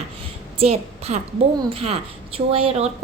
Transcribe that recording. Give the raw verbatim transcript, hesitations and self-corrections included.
เจ็ด ผักบุ้งค่ะ ช่วยลด